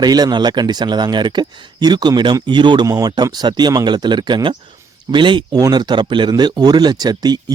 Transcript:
Trailer நல்ல கண்டிஷனில் தாங்க இருக்குது. இருக்கும் இடம் ஈரோடு மாவட்டம் சத்தியமங்கலத்தில் இருக்குங்க. விலை ஓனர் தரப்பிலிருந்து 1,20,000.